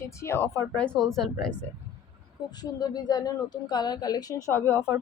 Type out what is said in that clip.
Offer price, wholesale প্রাইসে। খুব সুন্দর ডিজাইনের নতুন কালার কালেকশন, সবই অফার।